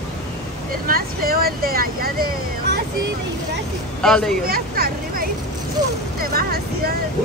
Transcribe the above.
Es más feo el de allá de... Ah, sí, de Jurassic. Ah, de Jurassic. Hasta arriba y ¡pum! Te vas así.